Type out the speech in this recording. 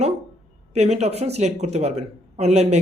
Payment option select করতে পারবেন online.